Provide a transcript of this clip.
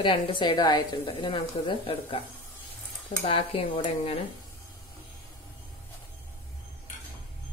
രണ്ട് സൈഡും ആയിട്ടുണ്ട്. ഇനി നമുക്കിത് എടുക്കാം. ബാക്കിയും കൂടെ ഇങ്ങനെ.